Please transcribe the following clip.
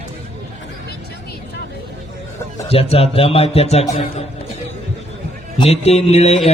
ज्याचा दम आहे त्याचा नितीन निळे.